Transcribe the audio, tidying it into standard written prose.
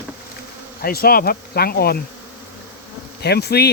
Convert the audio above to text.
ใครชอบครับลังอ่อน แถมฟรี